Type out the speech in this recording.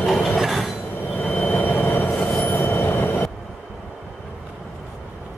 (no speech)